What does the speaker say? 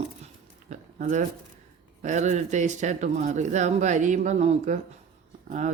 അത് വേറൊരു ടേസ്റ്റായിട്ട് മാറും. ഇതാകുമ്പോൾ അരിയുമ്പോൾ നമുക്ക് ആ.